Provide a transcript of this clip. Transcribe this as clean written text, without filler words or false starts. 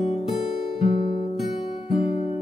(no speech)